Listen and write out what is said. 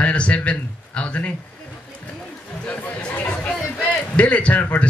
Channel 7. Ako ni. Dili Channel 47.